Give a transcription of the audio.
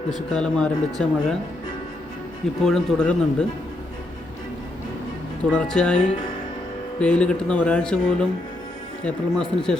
വിഷുക്കാലം ആരംഭിച്ച മഴ ഇപ്പോഴും തുടരുന്നുണ്ട്. തുടർച്ചയായി വെയിൽ കിട്ടുന്ന ഒരാഴ്ച പോലും ഏപ്രിൽ മാസത്തിന് ശേഷം.